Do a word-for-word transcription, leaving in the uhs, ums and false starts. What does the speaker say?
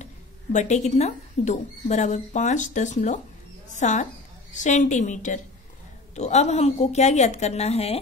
बटे कितना दो बराबर पाँच दशमलव सात सेंटीमीटर। तो अब हमको क्या ज्ञात करना है?